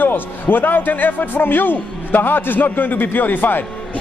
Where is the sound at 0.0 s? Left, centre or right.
Left.